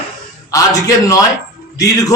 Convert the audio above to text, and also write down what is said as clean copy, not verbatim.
আজকের নয়, দীর্ঘ।